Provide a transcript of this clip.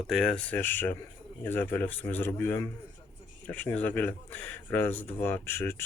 To jest jeszcze nie za wiele w sumie zrobiłem. Znaczy nie za wiele. Raz, dwa, trzy,